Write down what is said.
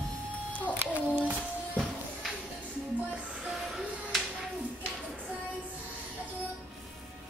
Oo.